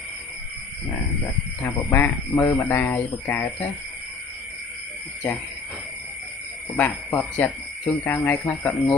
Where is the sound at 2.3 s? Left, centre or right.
Left.